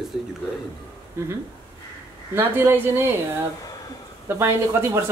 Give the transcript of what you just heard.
यस्तै गीत गाएँ नि। नातिलाई चाहिँ नि तपाईँले कति वर्ष?